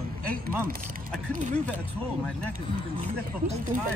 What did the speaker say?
8 months. I couldn't move it at all. My neck has been stiff the whole time.